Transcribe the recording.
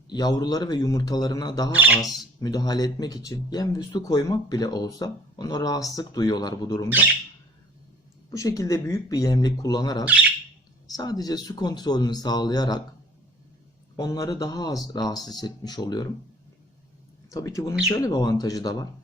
Yavruları ve yumurtalarına daha az müdahale etmek için yem ve su koymak bile olsa onlar rahatsızlık duyuyorlar bu durumda. Bu şekilde büyük bir yemlik kullanarak sadece su kontrolünü sağlayarak onları daha az rahatsız etmiş oluyorum. Tabii ki bunun şöyle bir avantajı da var.